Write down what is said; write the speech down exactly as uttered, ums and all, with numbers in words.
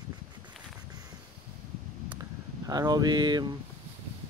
Här har vi.